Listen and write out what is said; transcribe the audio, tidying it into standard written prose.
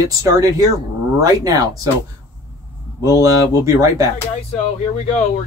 Get started here right now. So we'll be right back. All right, guys, so here we go. We're